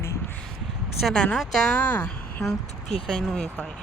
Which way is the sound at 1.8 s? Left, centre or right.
Left.